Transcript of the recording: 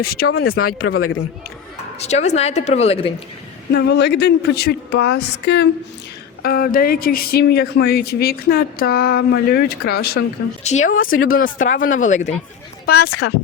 Що вони знають про Великдень? Що ви знаєте про Великдень? На Великдень печуть паски, в деяких сім'ях миють вікна та малюють крашенки. Чи є у вас улюблена страва на Великдень? Пасха.